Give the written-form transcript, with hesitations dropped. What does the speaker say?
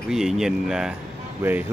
Quý vị nhìn về.